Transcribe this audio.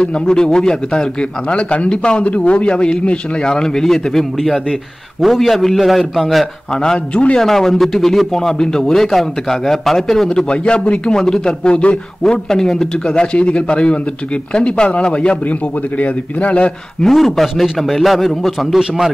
நம்மளுடைய ஓவியாக்கு தான் இருக்கு. அதனால கண்டிப்பா வந்துட்டு ஓவியாவை எலிமினேஷன்ல யாராலும் வெளியேற்றவே முடியாது. ஓவியா வெளில தான் இருப்பாங்க. ஆனா ஜூலியானா வந்துட்டு வெளியே போனோம் அப்படின்ற ஒரே காரணத்துக்காக பல பேர் வந்துட்டு வையாபுரிக்கும் வந்துட்டு தற்போது ஓட் பண்ணி வந்துட்டு இருக்கதா செய்திகள் பரவி வந்துட்டு இருக்கு. கண்டிப்பா அதனால வையாபுரியும் போவது கிடையாது. இதனால 100% நம்ம எல்லாமே ரொம்ப சந்தோஷமா.